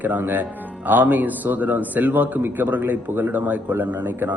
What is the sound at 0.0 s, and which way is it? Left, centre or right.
A man's voice, right.